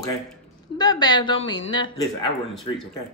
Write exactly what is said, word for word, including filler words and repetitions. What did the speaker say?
Okay? That badge don't mean nothing. Listen, I run the streets, okay?